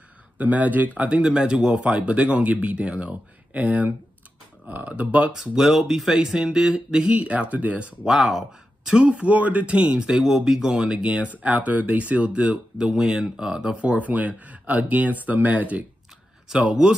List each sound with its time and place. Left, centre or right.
0.4 s speech: right
1.0 s speech: right
5.3 s speech: centre
6.1 s speech: centre
7.1 s speech: right
8.0 s speech: centre
9.0 s speech: right
16.4 s speech: centre